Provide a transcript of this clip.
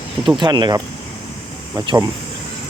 ทุกๆท่านนะครับ มาชม